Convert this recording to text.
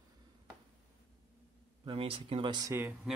Pra mim esse aqui não vai ser nem